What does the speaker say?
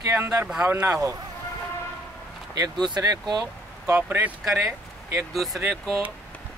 के अंदर भावना हो, एक दूसरे को कोऑपरेट करे, एक दूसरे को।